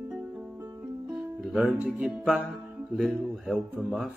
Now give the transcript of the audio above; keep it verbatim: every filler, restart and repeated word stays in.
We learn to get by, little help from our